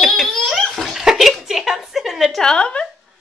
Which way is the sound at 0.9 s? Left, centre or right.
Centre.